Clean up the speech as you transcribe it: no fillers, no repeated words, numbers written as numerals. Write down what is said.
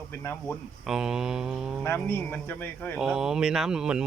ต้องเป็นน้ำวน อ๋อ น้ำนิ่งมันจะไม่ค่อย อ๋อ มีน้ำเหมือน